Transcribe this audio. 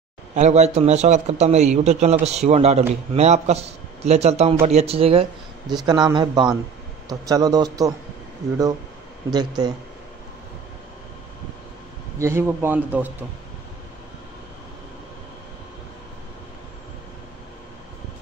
Hello guys, तो मैं स्वागत करता हूँ मेरे यूट्यूब चैनल पर शिवम ढाडोली। मैं आपका ले चलता हूँ बड़ी अच्छी जगह जिसका नाम है बांध। तो चलो दोस्तों वीडियो देखते हैं। यही वो बांध दोस्तों।